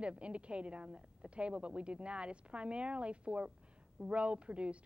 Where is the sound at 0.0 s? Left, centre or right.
Right.